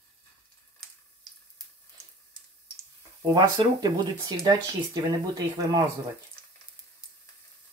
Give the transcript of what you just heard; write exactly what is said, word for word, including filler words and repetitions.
У вас руки будуть завжди чисті, ви не будете їх вимазувати.